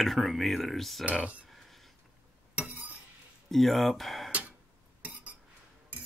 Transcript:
Bedroom either, so. Yup.